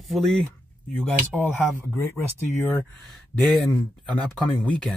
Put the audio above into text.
Hopefully, you guys all have a great rest of your day and an upcoming weekend.